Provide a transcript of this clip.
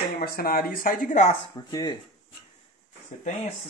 Tem a marcenaria e sai de graça, porque você tem esses.